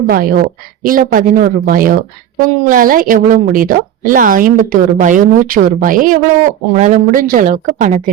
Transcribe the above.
ரூபாயோ இல்ல 11 ரூபாயோ உங்களால எவ்வளவு முடியுதோ, இல்ல 51 ரூபாயோ 101 ரூபாயோ எவ்வளோ உங்களால முடிஞ்ச அளவுக்கு பணத்தை.